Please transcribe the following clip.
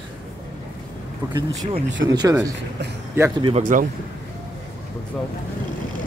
Поки нічого, нічого. Нічого не? Як тобі вокзал? Вокзал.